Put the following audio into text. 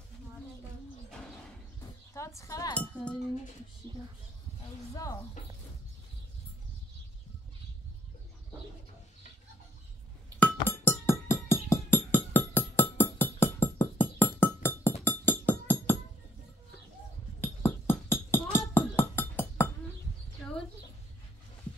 تا چه خبر؟ اوضاع.